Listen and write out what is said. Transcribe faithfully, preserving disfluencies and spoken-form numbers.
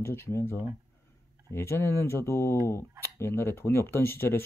얹어주면서, 예전에는 저도 옛날에 돈이 없던 시절에.